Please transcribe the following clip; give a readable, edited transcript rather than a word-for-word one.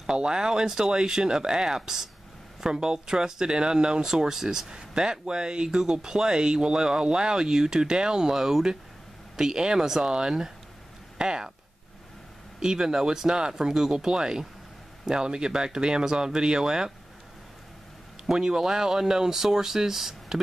Allow installation of apps from both trusted and unknown sources. That way, Google Play will allow you to download the Amazon app, even though it's not from Google Play. Now let me get back to the Amazon Video app. When you allow unknown sources to